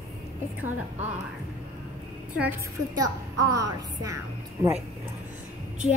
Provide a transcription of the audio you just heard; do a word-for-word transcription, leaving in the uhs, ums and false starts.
It's called an R. Starts with the R sound. Right. J.